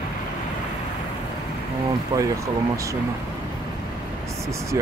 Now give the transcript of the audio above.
Вон поехала машина с цистерной.